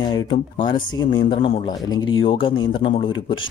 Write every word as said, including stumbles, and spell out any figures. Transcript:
ആയിട്ടും മാനസിക നിയന്ത്രണമുള്ള അല്ലെങ്കിൽ യോഗ നിയന്ത്രണമുള്ള ഒരു പുരുഷൻ.